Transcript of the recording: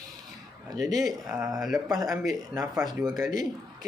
Jadi lepas ambil nafas dua kali,